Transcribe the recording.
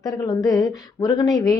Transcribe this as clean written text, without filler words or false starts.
பக்தர்கள் வந்து முருகனை.